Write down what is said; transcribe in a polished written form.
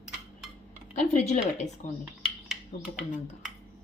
కానీ ఫ్రిడ్జ్లో పెట్టేసుకోండి రుబ్బుకున్నాక.